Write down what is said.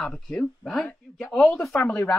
Barbecue, right? You get all the family round.